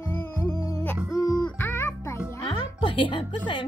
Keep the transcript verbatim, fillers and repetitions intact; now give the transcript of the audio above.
Hmm, apa ya? Apa ya? Aku sayang.